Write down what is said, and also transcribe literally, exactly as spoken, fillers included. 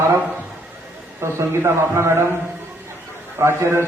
भारत सौ संगीता बापना मॅडम, प्राचार्य.